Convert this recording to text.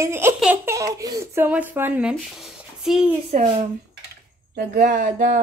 So much fun, man. See, so the